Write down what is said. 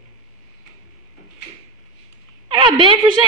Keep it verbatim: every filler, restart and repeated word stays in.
I got banned for saying.